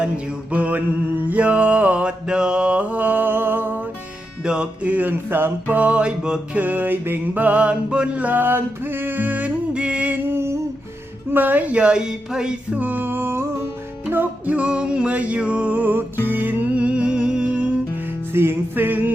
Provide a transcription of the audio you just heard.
อยู่บนยอดดอย ดอกเอื้องสามปอยบ่เคยเบ่งบานบนลานพื้นดิน ไม้ใหญ่ไผ่สูงนกยูงมาอยู่กิน เสียงซึ้ง